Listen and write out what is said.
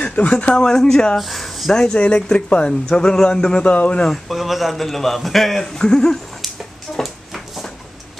Tumatama lang siya dahil sa electric fan. Sobrang random na tao na. Huwag ka masyadong lumapit.